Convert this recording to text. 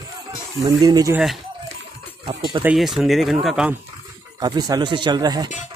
मंदिर में जो है आपको पता ही है सौंदर्यीकरण का काम काफ़ी सालों से चल रहा है।